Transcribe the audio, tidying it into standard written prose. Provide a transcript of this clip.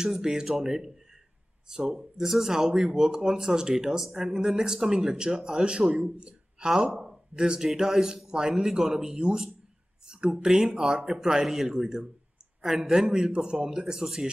Based on it. So this is how we work on such data, and in the next coming lecture I'll show you how this data is finally going to be used to train our Apriori algorithm, and then we'll perform the association.